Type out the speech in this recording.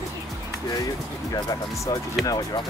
Yeah, you can go back on this side because you know what you're up.